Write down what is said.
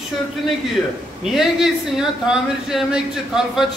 Tişörtünü giyiyor. Niye giysin ya? Tamirci, emekçi, kalfaçı.